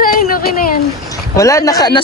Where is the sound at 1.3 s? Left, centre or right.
Centre.